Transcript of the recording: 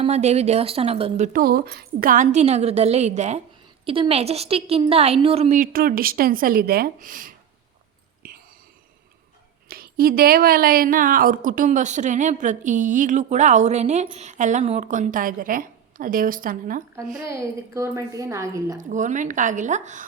ದೇವಿ ದೇವಸ್ಥಾನ ಬಂದ್ಬಿಟ್ಟು ಗಾಂಧಿನಗರದಲ್ಲೇ ಇದೆ. ಇದು ಮೆಜೆಸ್ಟಿಕ್ಕಿಂದ 500 ಮೀಟ್ರು ಡಿಸ್ಟೆನ್ಸಲ್ಲಿದೆ. ಈ ದೇವಾಲಯನ ಅವ್ರ ಕುಟುಂಬಸ್ಥರೇ ಈಗಲೂ ಕೂಡ ಅವರೇ ಎಲ್ಲ ನೋಡ್ಕೊತಾ ಇದ್ದಾರೆ ಆ ದೇವಸ್ಥಾನನ. ಅಂದರೆ ಇದಕ್ಕೆ ಗೌರ್ಮೆಂಟ್ಗೇನು ಆಗಿಲ್ಲ? ಗೌರ್ಮೆಂಟ್ಗೆ ಆಗಿಲ್ಲ.